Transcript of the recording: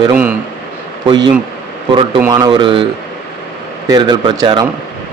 வெறும் பொய்யும் புரட்டுமான ஒரு தேர்தல் பிரச்சாரம்.